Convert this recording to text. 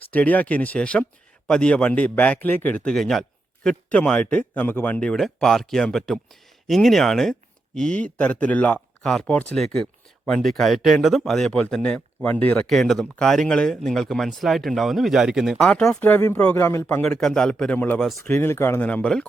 സ്റ്റഡിയാക്കിയതിന് ശേഷം പതിയെ വണ്ടി ബാക്കിലേക്ക് എടുത്തു കഴിഞ്ഞാൽ കൃത്യമായിട്ട് നമുക്ക് വണ്ടി ഇവിടെ പാർക്ക് ചെയ്യാൻ പറ്റും. ഇങ്ങനെയാണ് ഈ തരത്തിലുള്ള കാർ പോർച്ചിലേക്ക് വണ്ടി കയറ്റേണ്ടതും അതേപോലെ തന്നെ വണ്ടി ഇറക്കേണ്ടതും. കാര്യങ്ങൾ നിങ്ങൾക്ക് മനസ്സിലായിട്ടുണ്ടാവുമെന്ന് വിചാരിക്കുന്നു. Art of driving പ്രോഗ്രാമിൽ പങ്കെടുക്കാൻ താല്പര്യമുള്ളവർ സ്ക്രീനിൽ കാണുന്ന നമ്പറിൽ